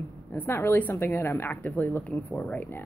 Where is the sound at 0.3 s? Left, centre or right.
Left.